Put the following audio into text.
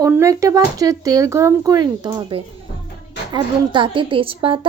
অন্য একটা পাত্রে তেল গরম করে নিতে হবে এবং তাতে তেজপাতা।